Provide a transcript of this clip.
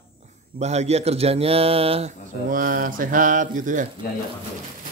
Bahagia kerjanya, semua sehat gitu ya. Ya.